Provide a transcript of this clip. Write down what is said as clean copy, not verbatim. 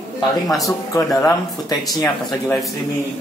Paling masuk ke dalam footage-nya pas lagi live streaming.